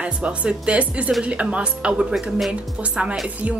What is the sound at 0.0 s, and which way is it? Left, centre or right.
A woman's voice, centre.